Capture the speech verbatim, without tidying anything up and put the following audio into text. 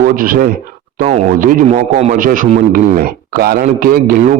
Coach છે, તો સુધી જ મોકો મળશે શુભમન ગિલને, કારણ કે ગિલનું.